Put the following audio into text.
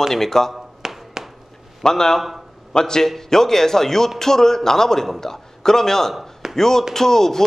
U1입니까? 맞나요? 맞지? 여기에서 U2를 나눠버린 겁니다. 그러면 U2